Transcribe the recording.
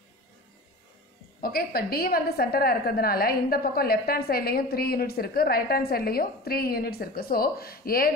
Okay, இப்போ D வந்து சென்டராக இருக்கிறதுனால இந்த பக்கம் லெஃப்ட் ஹேண்ட் சைட்லையும் 3 யூனிட்ஸ் இருக்குது, ரைட் ஹேண்ட் சைட்லையும் 3 யூனிட்ஸ் இருக்குது. ஸோ ஏ.